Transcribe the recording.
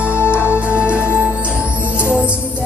Тебя.